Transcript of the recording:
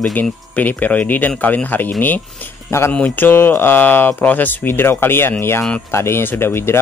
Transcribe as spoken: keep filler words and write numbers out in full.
Bagian pilih periode dan kalian hari ini akan muncul uh, proses withdraw kalian yang tadinya sudah withdraw.